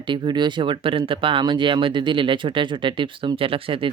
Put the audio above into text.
Video शेवटपर्यंत पहा, म्हणजे यामध्ये दिलेल्या छोट्या छोट्या टिप्स तुमच्या लक्षात येतील.